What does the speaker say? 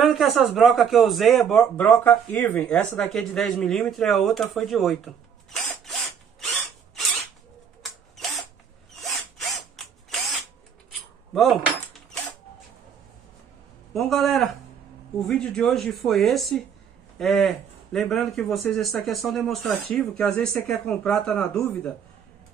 Lembrando que essas brocas que eu usei é broca Irwin. Essa daqui é de 10 milímetros e a outra foi de 8. Bom, galera, o vídeo de hoje foi esse. Lembrando que vocês, esse aqui é só um demonstrativo, que às vezes você quer comprar, tá na dúvida.